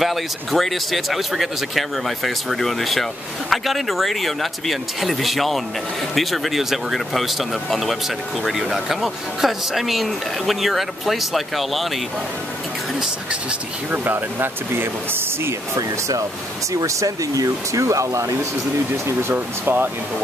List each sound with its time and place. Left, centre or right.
0.0 s speech: centre
13.3 s speech: right
15.7 s speech: right
19.3 s speech: right